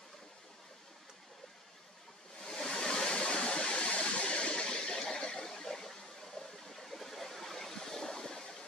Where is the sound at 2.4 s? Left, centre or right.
Centre; by 4.6 s left.